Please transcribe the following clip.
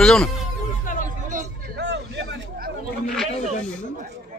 जाऊ न।